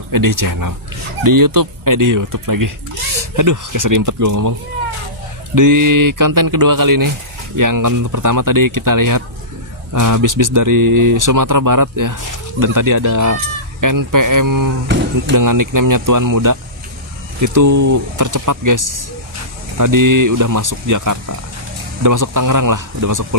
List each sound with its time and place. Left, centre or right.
0.1 s speech: right